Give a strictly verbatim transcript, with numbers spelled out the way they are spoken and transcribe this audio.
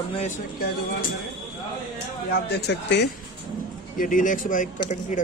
हमने इसमें क्या जुगाड़ करें, ये आप देख सकते हैं, ये डीलक्स बाइक का टंकी।